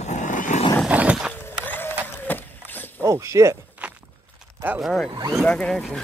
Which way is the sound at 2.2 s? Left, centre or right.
Left.